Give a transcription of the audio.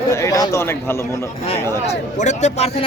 এটাও তো অনেক ভালো মনে দেখা যাচ্ছে। ওটাতে পার্সেন্ট।